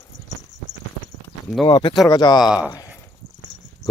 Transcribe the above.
금동아, 배 타러 가자.